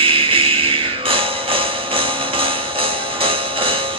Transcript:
(no speech)